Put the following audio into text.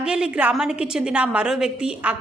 గ్రామానికి చెందిన మరో వ్యక్తి.